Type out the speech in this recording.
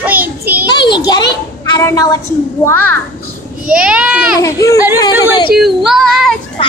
Queen T. Hey, you get it? I don't know what you watch. Yeah! I don't know what you watch.